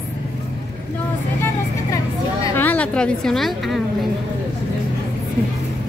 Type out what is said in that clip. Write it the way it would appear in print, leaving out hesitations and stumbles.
No, es la rosca tradicional. Ah, la tradicional. Ah, bueno. Sí.